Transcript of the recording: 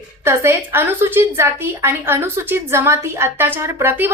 तसेच अनुसूचित जाती आणि अनुसूचित जमाती अत्याचार प्रतिबंधक.